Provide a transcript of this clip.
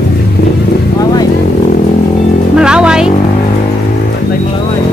Melawai. Melawai. Pantai Melawai.